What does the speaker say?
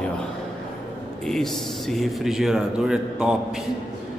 Esse refrigerador é top.